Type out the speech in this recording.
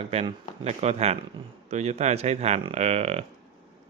แบนและก็ถ่านโตโยต้าใช้ถ่าน